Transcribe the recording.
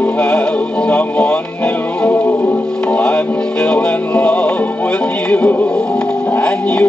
Have someone new, I'm still in love with you, and you.